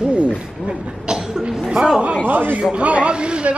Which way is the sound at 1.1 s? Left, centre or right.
Right.